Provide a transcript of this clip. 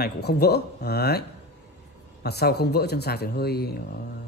Này cũng không vỡ. Đấy. Mặt sau không vỡ, chân sạc thì hơi.